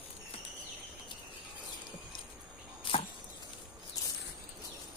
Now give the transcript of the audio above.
(no speech)